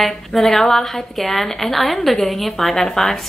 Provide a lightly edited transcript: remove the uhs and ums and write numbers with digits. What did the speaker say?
And then I got a lot of hype again, and I ended up getting it 5 out of 5.